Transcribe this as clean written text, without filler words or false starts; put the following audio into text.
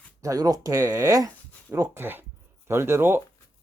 자, 요렇게 결대로.